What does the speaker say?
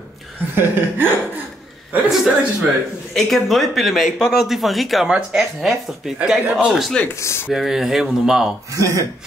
Heb je pilletjes mee? Ik heb nooit pillen mee. Ik pak altijd die van Rika, maar het is echt heftig, pik. Kijk mijn oog. Geslikt. Ik ben weer helemaal normaal.